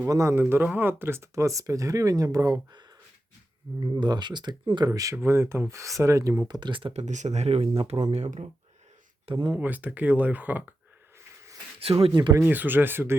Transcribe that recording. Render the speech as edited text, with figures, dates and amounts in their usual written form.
Вона недорога, 325 гривень я брав. Да, щось таке. Ну, коротше, вони там в середньому по 350 гривень на промі я брав. Тому ось такий лайфхак. Сьогодні приніс уже сюди.